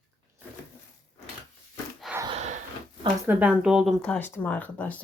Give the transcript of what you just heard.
Aslında ben doldum taştım arkadaşlar.